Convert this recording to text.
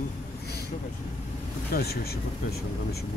Подкачиваю еще, подкачиваю, там еще.